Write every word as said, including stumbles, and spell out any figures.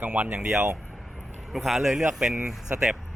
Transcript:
กลางวันอย่างเดียว ลูกค้าเลยเลือกเป็นสเต็ป